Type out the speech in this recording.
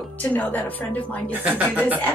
To know that a friend of mine gets to do this.